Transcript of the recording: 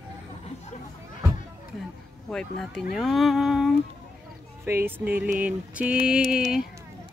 Yan. Wipe natin yung face ni Linchi.